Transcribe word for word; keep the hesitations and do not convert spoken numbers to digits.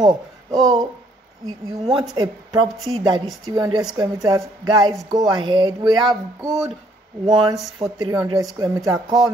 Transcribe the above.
Oh, you, you want a property that is three hundred square meters, guys, go ahead. We have good ones for three hundred square meter. Call.